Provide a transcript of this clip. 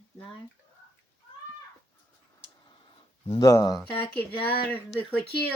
Знаю. Да. Так і зараз би хотіла.